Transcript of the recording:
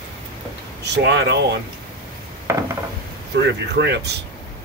Slide on 3 of your crimps.